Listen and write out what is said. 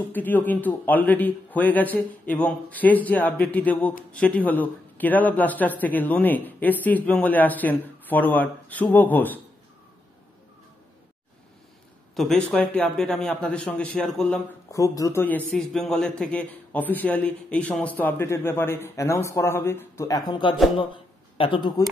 চুক্তিটিও কিন্তু অলরেডি হয়ে গেছে। এবং শেষ যে আপডেটটি দেব সেটি হলো কেরালা ব্লাস্টার্স থেকে লোনে এসসি ইস্ট বেঙ্গলে আসছেন ফরওয়ার্ড শুভ ঘোষ। তো বেশ কয়েকটি আপডেট আমি আপনাদের সঙ্গে শেয়ার করলাম। খুব দ্রুতই এসসি ইস্ট বেঙ্গলের থেকে অফিসিয়ালি এই সমস্ত আপডেটের ব্যাপারে অ্যানাউন্স করা হবে। তো এখনকার জন্য এতটুকুই।